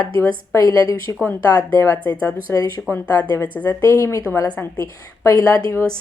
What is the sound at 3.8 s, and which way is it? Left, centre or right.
A woman's voice, left.